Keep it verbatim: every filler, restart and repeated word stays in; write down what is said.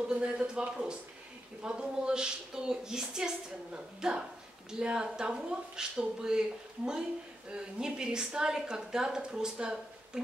Бы на этот вопрос и подумала, что, естественно, да, для того, чтобы мы не перестали когда-то просто